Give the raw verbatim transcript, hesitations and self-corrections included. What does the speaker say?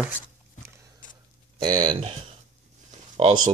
And also